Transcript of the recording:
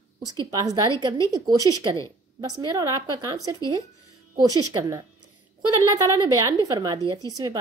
उसकी पासदारी करने की कोशिश करें। बस मेरा और आपका काम सिर्फ ये है, कोशिश करना। खुद अल्लाह ताला ने बयान भी फरमा दिया 30वें।